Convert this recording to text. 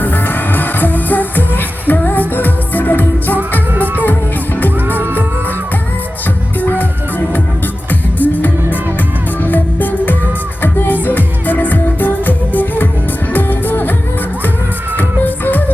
답답해 너하고 성격이 참 안 맞대. 끝날 거란 친구의 얘기. 나쁘면 안 되지 하면서도 기대해. 말도 안 돼 하면서도.